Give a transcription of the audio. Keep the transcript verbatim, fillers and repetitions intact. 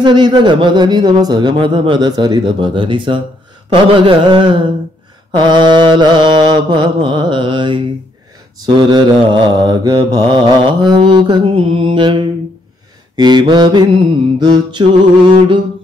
സ നി ദ ഗ മ ദ നി ദ മ സ ഗ മ ദ മ ദ സ നി ദ പ ദ നി സ പ മ ഗ ആലാപമായി സ്വരരാഗഭാവുകങ്ങൾ ഹിമബിന്ദു ചൂടും.